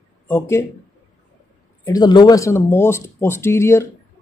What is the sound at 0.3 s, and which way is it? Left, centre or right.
Speech, centre.